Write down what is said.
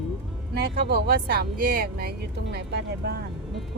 ไหนเขาบอกว่าสามแยกไหนอยู่ตรงไหนป้าไทยบ้าน